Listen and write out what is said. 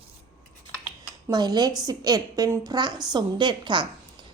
หมายเลข 11 เป็นพระสมเด็จค่ะ